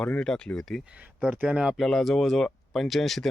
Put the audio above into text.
फवारणी टाकली होती, तर त्याने आपल्याला जवळजवळ 85 ते